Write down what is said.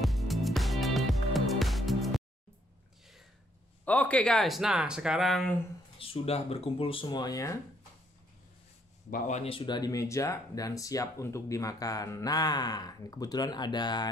Oke guys, nah sekarang sudah berkumpul semuanya. Bakwannya sudah di meja dan siap untuk dimakan. Nah, ini kebetulan ada